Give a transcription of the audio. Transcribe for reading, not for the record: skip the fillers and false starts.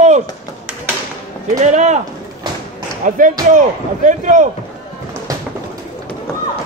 Síguela. Al centro, al centro.